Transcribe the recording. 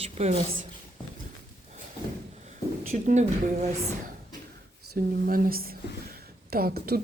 Чпилась. Чуть не вбилась. Сьогодні в мене. Так, тут.